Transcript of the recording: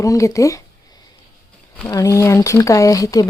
करून घेते. आणि आणखीन काय आहे ते.